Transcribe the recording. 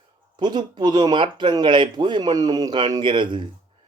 புது புது மாற்றங்களை புவி மண்ணும் காண்கிறது.